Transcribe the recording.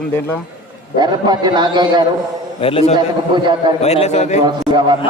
దేంట్లో? ఎర్రపాటి నాగయ్య గారు ఈ జతకు పూజా కార్యక్రమం నిర్వహించవలసిందిగా వారిని.